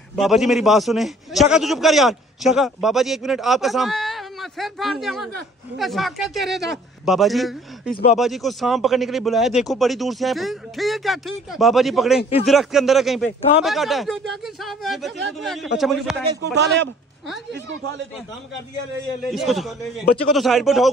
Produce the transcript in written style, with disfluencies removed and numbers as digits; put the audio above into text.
बाबा जी, मेरी बात सुने। शाका, तू चुप कर यार। शाका, बाबा जी, एक मिनट, आपका सांप। मैं सिर फाड़ देवांगा साके तेरे दा। बाबा जी, इस बाबा जी को सांप पकड़ने के लिए बुलाया, देखो बड़ी दूर से आए। ठीक है, ठीक है। बाबा जी पकड़े, इस दरख्त के अंदर है कहीं पे। कहाँ पे काटा है? अच्छा, मुझे बताएं, इसको उठा ले अब, इसको उठा लेते हैं। कर दिया, इसको तो, बच्चे को तो साइड पे उठाओ।